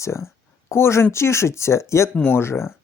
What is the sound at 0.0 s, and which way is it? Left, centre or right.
Speech, left.